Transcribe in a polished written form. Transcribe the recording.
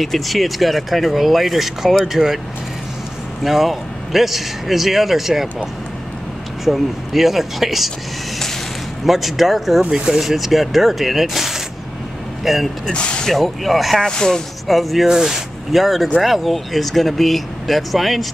You can see it's got a kind of a lightish color to it. Now, this is the other sample from the other place. Much darker because it's got dirt in it. And, you know, half of your yard of gravel is going to be that fine.